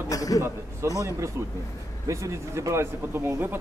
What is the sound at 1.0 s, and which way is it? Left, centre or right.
Speech, right.